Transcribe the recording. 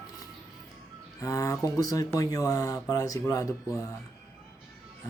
Kung gusto po nyo, para sigurado po,